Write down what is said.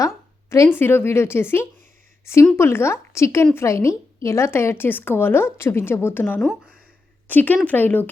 Friends, ఈరోజు video వచ్చేసి సింపుల్గా చికెన్ ఫ్రైని ఎలా తయారు చేసుకోవాలో చూపించబోతున్నాను. చికెన్ ఫ్రైలోకి.